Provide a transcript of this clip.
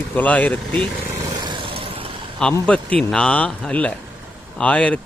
954 இல்லை.